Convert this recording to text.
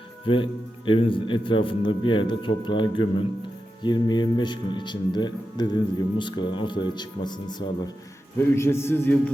Ve evinizin etrafında bir yerde toprağa gömün. 20-25 gün içinde dediğiniz gibi muskaların ortaya çıkmasını sağlar. Ve ücretsiz yıldız.